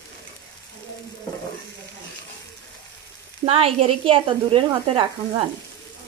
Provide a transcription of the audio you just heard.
না, এখানে কি এত দূরের হতে রাখুন জানে।